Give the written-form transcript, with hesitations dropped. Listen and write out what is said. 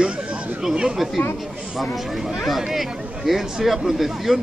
Entre todos los vecinos vamos a levantar. Que él sea protección.